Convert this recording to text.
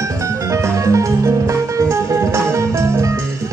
(no speech)